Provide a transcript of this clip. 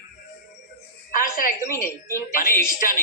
আর sir একদমই নেই, তিনটে। মানে এক্সট্রা।